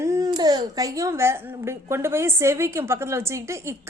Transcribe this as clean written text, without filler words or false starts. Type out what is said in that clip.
ரெண்டு கையும் இப்படி கொண்டு போய் செவிக்கும் பக்கத்தில் வச்சுக்கிட்டு இக்.